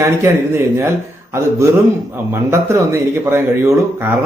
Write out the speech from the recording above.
ധ്യാനിക്കാനിരുന്നു കഴിഞ്ഞാൽ അത് വെറും മണ്ടത്തരമെന്നേ എനിക്ക് പറയാൻ കഴിയുള്ളൂ. കാരണം